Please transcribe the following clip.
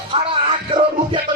8.5 કરોડ રૂપિયા.